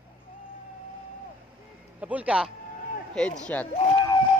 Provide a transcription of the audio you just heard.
Sapul ka. Headshot.